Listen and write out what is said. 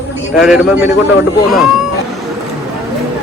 ഡാഡിയുടെ മമ്മീനെ കൊണ്ടുപോയിട്ട് പോന്നോ?